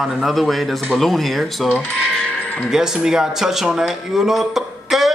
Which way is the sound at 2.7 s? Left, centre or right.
Centre.